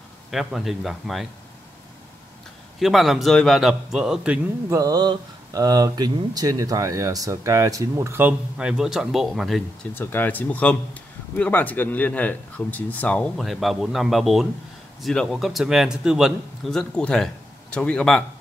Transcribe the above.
Ghép màn hình vào máy. Khi các bạn làm rơi và đập vỡ kính, vỡ kính trên điện thoại Sky 910 hay vỡ trọn bộ màn hình trên Sky 910, quý vị các bạn chỉ cần liên hệ 096 123 4534, di động cao cấp.vn sẽ tư vấn hướng dẫn cụ thể cho quý vị các bạn.